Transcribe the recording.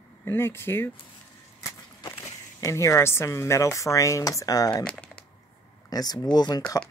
Isn't that cute? And here are some metal frames. It's woven.